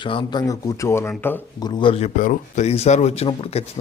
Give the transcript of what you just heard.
శాంతంగా కూర్చోవాలంట గురువుగారు చెప్పారు. ఈసారి వచ్చినప్పుడు ఖచ్చితంగా.